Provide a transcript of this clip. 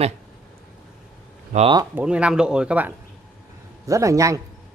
Này. Đó, 45 độ rồi các bạn. Rất là nhanh.